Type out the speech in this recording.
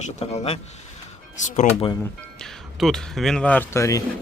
Але спробуємо. Тут в інверторі.